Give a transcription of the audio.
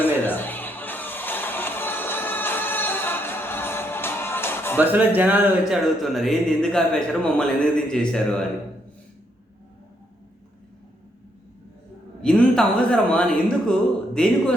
మీద బస్సులో జనాలు వచ్చి అడుగుతున్నారు, ఏంది ఎందుకు ఆపేశారు, మమ్మల్ని ఎందుకు దించేశారు అని. ఇంత అవసరమా అని, ఎందుకు, దేనికోసం?